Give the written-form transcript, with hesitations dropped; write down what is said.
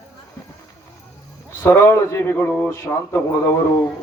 ಸರಳ ಜೀವಿಗಳು, ಶಾಂತ ಗುಣದವರು.